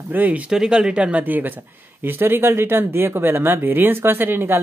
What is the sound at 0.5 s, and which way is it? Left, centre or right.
Speech, centre.